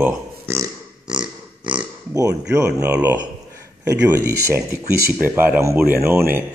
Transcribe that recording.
Buongiorno, Lo. È giovedì, senti, qui si prepara un burianone.